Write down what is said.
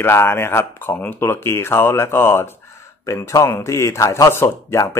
ฬาเนี่ยครับของตุรกีเขาแล้วก็ เป็นช่องที่ถ่ายทอดสดอย่างเป็น